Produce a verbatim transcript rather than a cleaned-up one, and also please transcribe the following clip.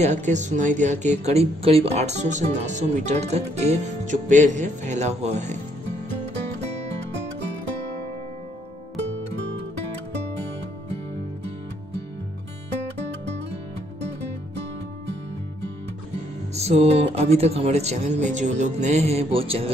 आके सुनाई दिया कि करीब करीब आठ सौ से नौ सौ मीटर तक ये जो पेड़ है फैला हुआ है। सो, अभी तक हमारे चैनल में जो लोग नए हैं वो चैनल।